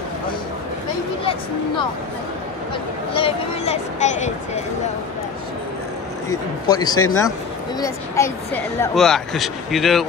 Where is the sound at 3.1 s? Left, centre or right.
Centre.